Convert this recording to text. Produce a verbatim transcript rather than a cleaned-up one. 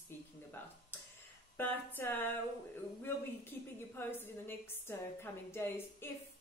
Speaking about. But uh, we'll be keeping you posted in the next uh, coming days if